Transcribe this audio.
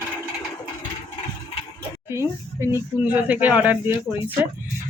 নিকুঞ্জ থেকে অর্ডার দিয়ে করেছে।